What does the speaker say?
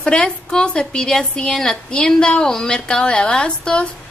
Fresco se pide así en la tienda o un mercado de abastos.